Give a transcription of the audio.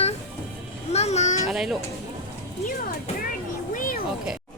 Mama. อะไรลูก You're a dirty wheel. โอเค.